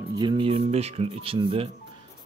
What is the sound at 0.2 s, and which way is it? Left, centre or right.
A man's voice, right.